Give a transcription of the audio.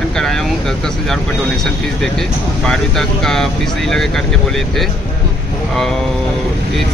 कराया हूँ 10-10 हज़ार रुपये डोनेशन फीस देके, 12वीं तक का फीस नहीं लगे करके बोले थे। और इस।